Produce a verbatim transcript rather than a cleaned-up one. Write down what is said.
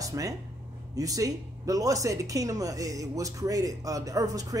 Man. You see, the Lord said the kingdom uh, it was created, uh, the earth was created.